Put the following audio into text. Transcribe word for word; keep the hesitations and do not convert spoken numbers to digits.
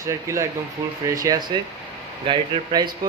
হাজার কিলো, একদম ফুল ফ্রেশে আছে। গাড়িটার প্রাইস।